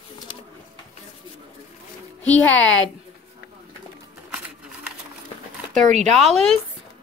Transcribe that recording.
He had $30.